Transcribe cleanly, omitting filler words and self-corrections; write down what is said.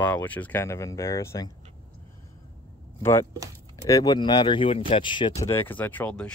Which is kind of embarrassing. But it wouldn't matter. He wouldn't catch shit today because I trolled this